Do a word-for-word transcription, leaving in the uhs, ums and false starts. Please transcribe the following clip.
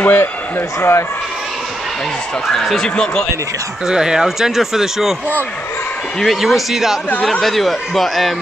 Wet, now it's dry. Mine's just stuck now. Because you've not got any hair. Because I got hair. I was ginger for the show. You, you won't see that because we didn't video it, but um.